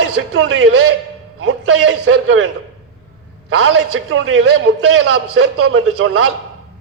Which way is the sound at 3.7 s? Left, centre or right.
Right.